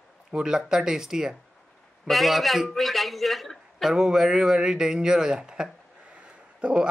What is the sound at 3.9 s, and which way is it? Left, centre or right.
Speech, centre.